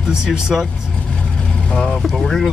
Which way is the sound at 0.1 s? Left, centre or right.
Centre.